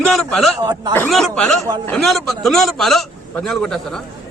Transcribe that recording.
800 రూపాయలు, 800 రూపాయలు, 800 రూపాయలు, 900 రూపాయలు, 14 కొట్టేస్తారా?